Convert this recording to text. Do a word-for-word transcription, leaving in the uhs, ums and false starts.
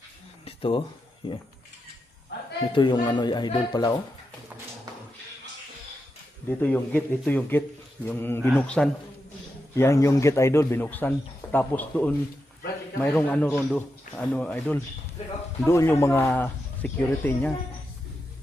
Dito, oh. Yeah. Ito yung ano, idol pala oh. Dito yung gate, ito yung gate, yung binuksan. Yan yung gate, idol, binuksan. Tapos doon mayroong ano rondo, ano, idol. Doon yung mga security niya.